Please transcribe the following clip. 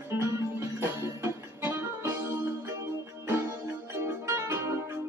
(no speech)